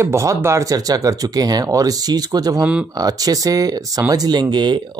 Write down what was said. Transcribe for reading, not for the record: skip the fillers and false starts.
बहुत बार चर्चा कर चुके हैं और इस चीज़ को जब हम अच्छे से समझ लेंगे।